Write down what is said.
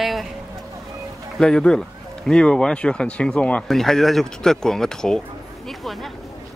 累就对了。你以为玩雪很轻松啊？那你还得再滚个头。你滚啊！